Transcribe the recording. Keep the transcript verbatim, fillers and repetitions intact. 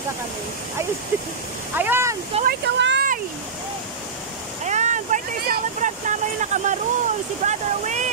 Kami. Ayun. Ayun, kaway-kaway! Ayan, birthday celebrant namin yung nakamaroon, si Brother Will.